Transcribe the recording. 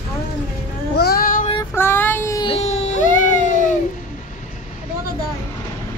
Wow, we're flying! I don't wanna die.